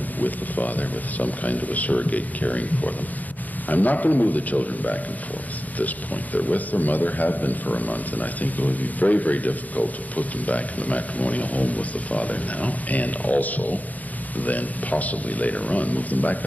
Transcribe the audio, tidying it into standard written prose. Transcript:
With the father, with some kind of a surrogate caring for them. I'm not going to move the children back and forth at this point. They're with their mother, have been for a month, and I think it would be very, very difficult to put them back in the matrimonial home with the father now, and also then possibly later on move them back.